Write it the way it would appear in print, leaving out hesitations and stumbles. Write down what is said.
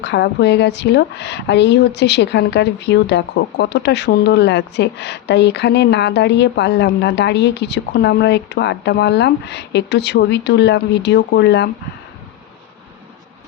খারাপ হয়ে গেছিলো। আর এই হচ্ছে সেখানকার ভিউ, দেখো কতটা সুন্দর লাগছে। তাই এখানে না দাঁড়িয়ে পারলাম না, দাঁড়িয়ে কিছুক্ষণ আমরা একটু আড্ডা মারলাম, একটু ছবি তুললাম, ভিডিও করলাম।